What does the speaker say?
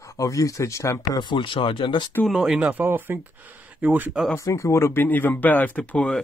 of usage time per full charge, and that's still not enough. I think it would have been even better if they put